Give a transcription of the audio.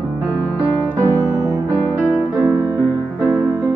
(no speech)